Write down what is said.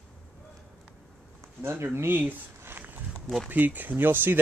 And underneath, we'll peek, and you'll see